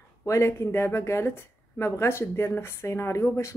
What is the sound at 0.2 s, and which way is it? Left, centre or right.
Speech, left.